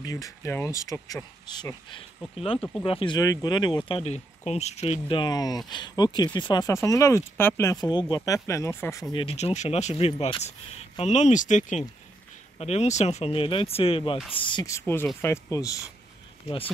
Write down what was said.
Build their own structure. So okay, land topography is very good. All the water, they come straight down. Okay, if you're familiar with pipeline for Ogwa, pipeline not far from here, the junction, that should be about, if I'm not mistaken, I even send from here, let's say about 6 poles or 5 poles. About